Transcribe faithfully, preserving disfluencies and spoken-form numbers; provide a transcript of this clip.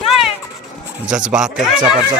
जज्बात जबरदस्त।